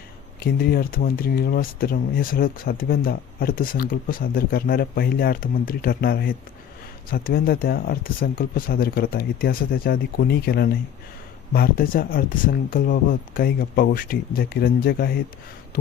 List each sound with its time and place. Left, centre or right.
0.3 s speech: left